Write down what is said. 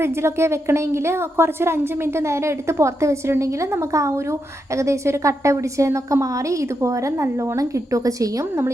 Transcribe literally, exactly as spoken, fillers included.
ഫ്രിഡ്ജിലൊക്കെ വെക്കണമെങ്കിൽ കുറച്ചൊരു അഞ്ച് മിനിറ്റ് നേരം എടുത്ത് പുറത്ത് വെച്ചിട്ടുണ്ടെങ്കിൽ നമുക്ക് ആ ഒരു ഏകദേശം ഒരു കട്ട പിടിച്ചതെന്നൊക്കെ മാറി ഇതുപോലെ നല്ലോണം കിട്ടുകയൊക്കെ ചെയ്യും. നമ്മൾ.